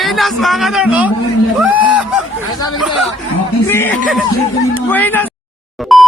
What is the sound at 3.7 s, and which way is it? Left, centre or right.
A man's voice, centre.